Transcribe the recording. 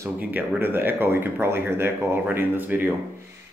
So we can get rid of the echo. You can probably hear the echo already in this video.